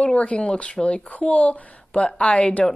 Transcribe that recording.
Woodworking looks really cool, but I don't